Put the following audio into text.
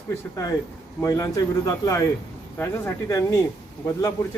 अस्पृश्यता आहे, महिलांच्या विरोधातला आहे. त्याच्यासाठी त्यांनी बदलापूरचे.